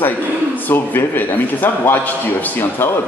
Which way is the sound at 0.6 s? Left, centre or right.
Left.